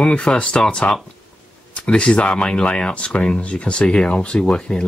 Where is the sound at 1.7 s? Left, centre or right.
Left.